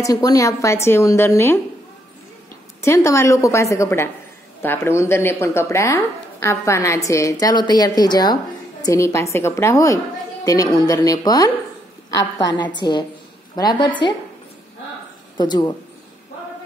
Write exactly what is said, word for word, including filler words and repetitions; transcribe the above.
છે? કોને આપવા છે? ઉંદરને. છે ને તમારા લોકો પાસે કપડાં? તો આપણે ઉંદરને પણ કપડાં આપવાના છે. ચાલો, તૈયાર થઈ જાઓ. જેની પાસે કપડાં હોય તેને ઉંદરને પણ આપવાના છે, બરાબર છે? તો જુઓ.